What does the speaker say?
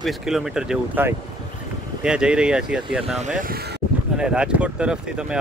21 kilometre જેવું થાય, ત્યાં જઈ રહ્યા છીએ અત્યારના અમે. અને રાજકોટ તરફથી તમે